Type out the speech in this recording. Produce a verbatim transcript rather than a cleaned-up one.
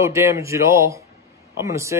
No damage at all. I'm gonna say.